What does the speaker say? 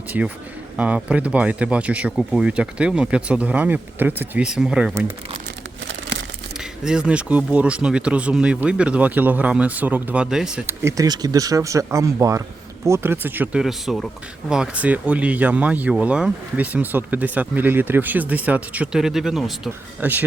Придбайте, бачу, що купують активно, 500 грамів 38 гривень. Зі знижкою борошно від «Розумний вибір» 2 кг 42,10 і трішки дешевше «Амбар» по 34,40. В акції олія Майола 850 мл 64,90. Ще